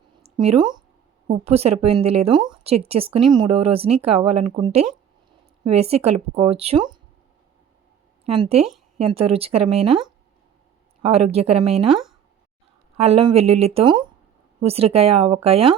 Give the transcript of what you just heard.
మీరు ఉప్పు సరిపోయింది లేదో చెక్ చేసుకుని మూడవ రోజుని కావాలనుకుంటే వేసి కలుపుకోవచ్చు. అంతే, ఎంతో రుచికరమైన ఆరోగ్యకరమైన అల్లం వెల్లుల్లితో ఉసిరికాయ ఆవకాయ.